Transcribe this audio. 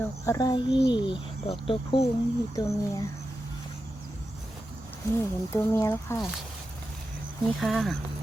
ดอกอะไร ดอกตัวผู้ไม่มีตัวเมีย นี่เห็นตัวเมียแล้วค่ะ นี่ค่ะ